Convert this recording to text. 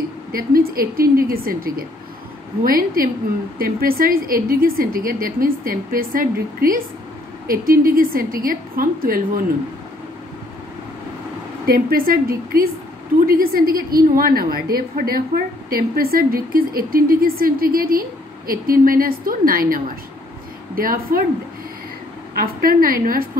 That means 18 degree centigrade. When temperature is 8 degree centigrade, that means temperature decrease 18 degree centigrade from 12 noon. Temperature decrease 2 degree centigrade in 1 hour. Therefore temperature decrease 18 degree centigrade in 18 minus 2, 9 hours. Therefore, after 9 hours.